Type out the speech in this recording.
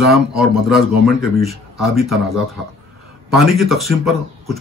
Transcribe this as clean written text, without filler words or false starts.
और मद्रास गवर्नमेंट के बीच आबी तनाज़ा था। पानी की तकसीम पर कुछ।